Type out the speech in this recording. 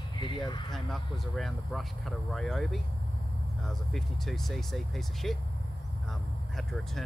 Video that came up was around the Brushcutter Ryobi. It was a 52cc piece of shit. Had to return